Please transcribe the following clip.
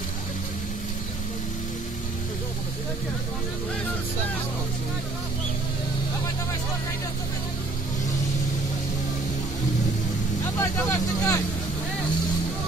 Давай, давай, втыкай!